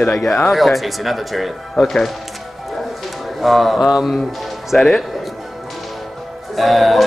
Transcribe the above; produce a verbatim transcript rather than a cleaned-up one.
I get. Okay. Herald Chaser, not the chariot. Okay. Um, is that it? Uh,